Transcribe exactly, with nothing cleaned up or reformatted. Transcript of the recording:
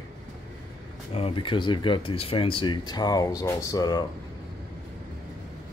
Uh, because they've got these fancy towels all set up.